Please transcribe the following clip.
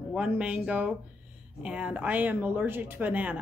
One mango, and I am allergic to banana.